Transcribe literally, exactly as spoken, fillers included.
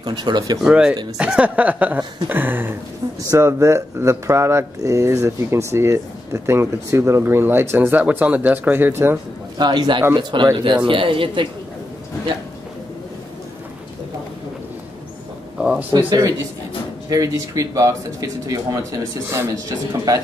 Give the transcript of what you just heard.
Control of your home Right. entertainment system. So the the product is, if you can see it, the thing with the two little green lights. And is that what's on the desk right here too? Uh, exactly, that's what Um, right here on the desk. on the- Yeah, yeah, take, yeah. Awesome. So it's very dis- very discreet box that fits into your home entertainment system. It's just compatible.